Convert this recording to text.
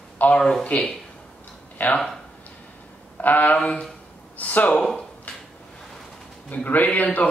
are okay. Yeah. So the gradient of